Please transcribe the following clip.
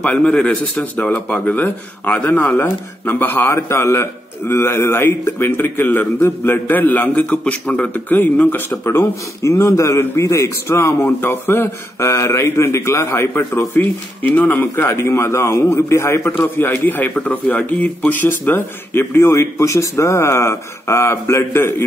Pulmonary resistance develop ஆகுது. அதனால நம்ம ஹார்ட்டால ரைட் வென்ட்ரிக்கல்ல இருந்து பிளட்டை லங்குக்கு புஷ் பண்றதுக்கு இன்னும் கஷ்டப்படும். இன்னும் there will be the extra amount of right ventricular hypertrophy இன்னும் நமக்கு அதிகமாக தான் ஆகும். இப்படி ஹைப்பர்ட்ரோஃபி ஆகி it pushes the எப்படியோ it pushes the blood.